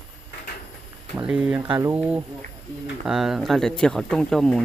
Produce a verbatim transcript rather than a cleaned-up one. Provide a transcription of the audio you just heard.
Mà li cá lu à cá để chia khỏi trong cho mù.